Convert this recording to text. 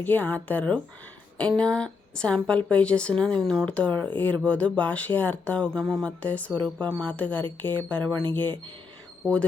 ಆಥರು. ಇನ್ನು ಸ್ಯಾಂಪಲ್ ಪೇಜಸ್ಸನ್ನು ನೀವು ನೋಡ್ತಾ ಇರ್ಬೋದು. ಭಾಷೆಯ ಅರ್ಥ, ಉಗಮ ಮತ್ತು ಸ್ವರೂಪ, ಮಾತುಗಾರಿಕೆ, ಬರವಣಿಗೆ, ಓದು.